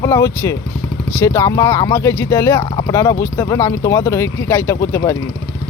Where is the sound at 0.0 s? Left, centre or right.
Centre.